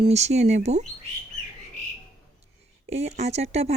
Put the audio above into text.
মিশিয়ে নেব। এই আচারটা।